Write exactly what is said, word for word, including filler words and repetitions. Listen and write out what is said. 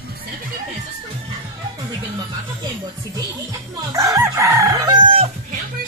seventy pesos per pack. Talagang mapapakembot si baby at mommy. Try new and improved Pampers.